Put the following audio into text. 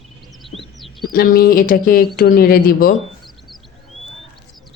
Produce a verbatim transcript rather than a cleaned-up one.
আমি এটাকে একটু নেড়ে দিব।